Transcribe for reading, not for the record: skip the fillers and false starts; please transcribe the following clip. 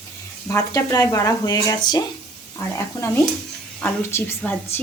ভাতটা প্রায় বাড়া হয়ে গেছে, আর এখন আমি আলুর চিপস ভাজছি।